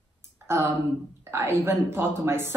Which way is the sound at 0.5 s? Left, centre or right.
Right.